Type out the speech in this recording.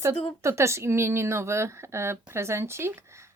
To też imieninowy prezencik.